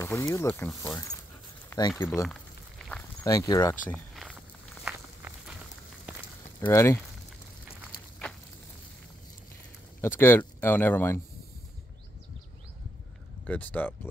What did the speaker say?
What are you looking for? Thank you, Blue. Thank you, Roxy. You ready? That's good. Oh, never mind. Good stop, Blue.